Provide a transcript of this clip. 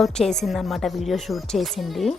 చేసింది అనమాట, video shoot చేసింది.